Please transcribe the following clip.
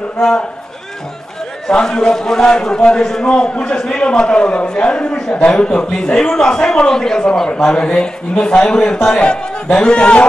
ಶಾಂತಿ ಉಪಾಧ್ಯಕ್ಷರು ಪೂಜ್ಯ ಶ್ರೀಗಳು ಮಾತಾಡೋದು ಒಂದು 2 ನಿಮಿಷ. ದಯವಿಟ್ಟು ಪ್ಲೀಸ್, ದಯವಿಟ್ಟು ಅಸಹ್ಯ ಮಾಡುವಂತ ಕೆಲಸ ಮಾಡಬೇಡಿ. ಮಾಡಬೇಡ್ರಿ. ಇನ್ನು ಸಾಹೇಬರು ಇರ್ತಾರೆ, ದಯವಿಟ್ಟು ಎಲ್ಲ.